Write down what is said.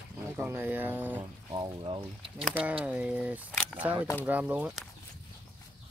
Con này mấy cá này 600 gram luôn á.